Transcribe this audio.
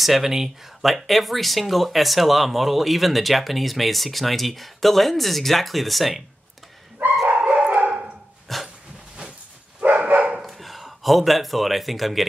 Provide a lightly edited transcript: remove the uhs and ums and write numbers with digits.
670, like every single SLR model, even the Japanese-made 690, the lens is exactly the same. Hold that thought, I think I'm getting